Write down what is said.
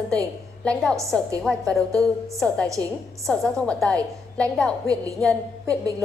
Tỉnh, lãnh đạo Sở Kế hoạch và Đầu tư, Sở Tài chính, Sở Giao thông Vận tải, lãnh đạo huyện Lý Nhân, huyện Bình.